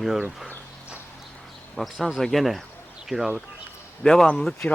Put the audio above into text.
Bilmiyorum. Baksanıza gene kiralık. Devamlı.